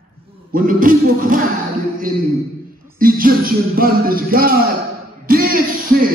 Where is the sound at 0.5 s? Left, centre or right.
Right.